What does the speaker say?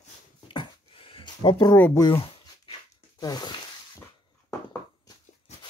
Попробую. Так.